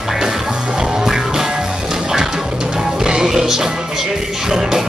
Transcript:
A little conversation.